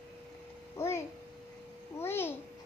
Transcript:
Wait. Wait.